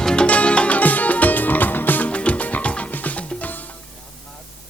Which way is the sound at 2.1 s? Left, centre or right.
Left.